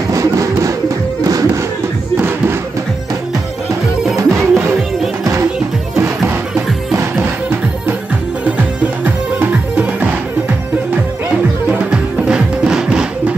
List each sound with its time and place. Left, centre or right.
0.1 s music: right
4.2 s music: right
5.9 s music: right
9.0 s music: right
11.7 s music: centre